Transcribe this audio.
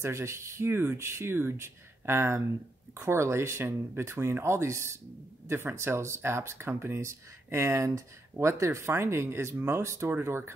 There's a huge, huge correlation between all these different sales apps companies, and what they're finding is most door-to-door